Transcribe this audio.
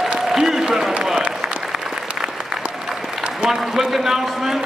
Huge round of applause. One quick announcement.